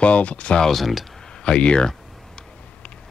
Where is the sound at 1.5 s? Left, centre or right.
Left.